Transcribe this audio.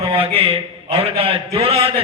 ಪರವಾಗಿ ಅವ್ರಿಗೆ ಜೋರಾದ.